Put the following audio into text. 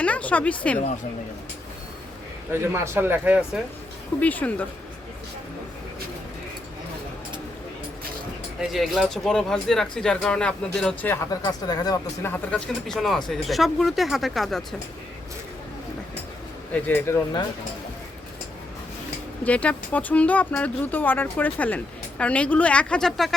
না, সবই সেম। এই যে মার্শাল লেখাই আছে। খুবই সুন্দর। এই যে এগুলা হচ্ছে বড় ভাঁজ দিয়ে রাখছি, যার কারণে আপনাদের হচ্ছে হাতের কাজটা দেখাতে পারতেছি না। হাতের কাজ কিন্তু পিছনেও আছে, এই যে দেখেন। সবগুলোতে হাতের কাজ আছে। এই যে এটার ওড়না। যেটা পছন্দ আপনারা দ্রুত অর্ডার করে ফেলেন, কারণ এগুলো 1000 টাকা।